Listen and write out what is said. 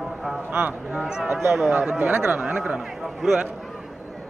అట్లా. కొద్దిగా వెనక్కి రానా, వెనక్కి రానా గురు.